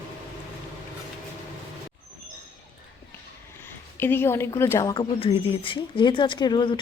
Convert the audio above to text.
এদিকে অনেকগুলো জামা কাপড় ধুয়ে দিয়েছি, যেহেতু আজকে রোদ।